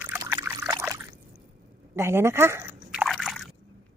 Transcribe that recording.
ได้แล้วนะคะ